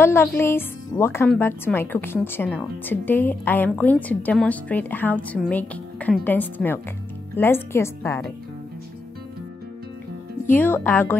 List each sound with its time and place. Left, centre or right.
0.0 s a woman's voice: centre
10.5 s a woman's voice: centre